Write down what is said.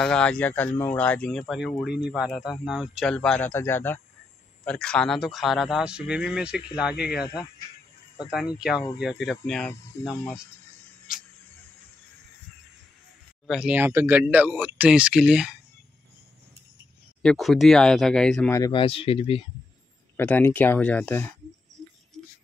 आज या कल में उड़ा देंगे, पर ये उड़ ही नहीं पा रहा था, ना चल पा रहा था ज़्यादा, पर खाना तो खा रहा था। आज सुबह भी मैं इसे खिला के गया था, पता नहीं क्या हो गया फिर अपने आप, इतना मस्त। पहले यहाँ पे गड्ढा खोदते हैं इसके लिए। ये खुद ही आया था गाइस हमारे पास, फिर भी पता नहीं क्या हो जाता है।